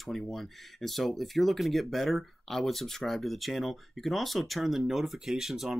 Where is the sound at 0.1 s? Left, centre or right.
Centre.